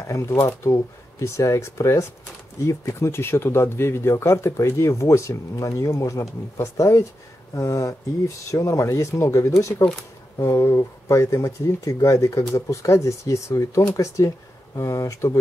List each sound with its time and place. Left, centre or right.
0.1 s speech: left